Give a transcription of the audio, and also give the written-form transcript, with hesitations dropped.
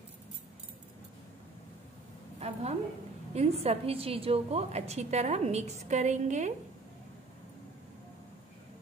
अब हम इन सभी चीज़ों को अच्छी तरह मिक्स करेंगे।